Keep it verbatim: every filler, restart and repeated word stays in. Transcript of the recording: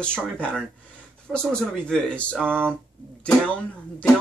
Strumming pattern. The first one is gonna be this, um, down, down.